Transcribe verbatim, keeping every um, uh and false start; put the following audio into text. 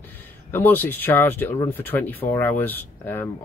And once it's charged, it'll run for twenty-four hours um,